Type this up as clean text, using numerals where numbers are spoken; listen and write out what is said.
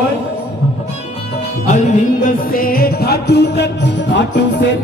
अरविंद से खाटू तक, खाटू से।